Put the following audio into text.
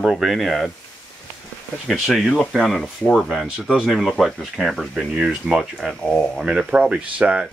Robiniad. As you can see, you look down in the floor vents, it doesn't even look like this camper's been used much at all. I mean, it probably sat